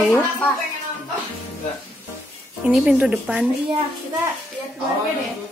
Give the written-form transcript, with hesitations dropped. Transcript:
Ini pintu depan. Iya, kita lihat keluarga deh.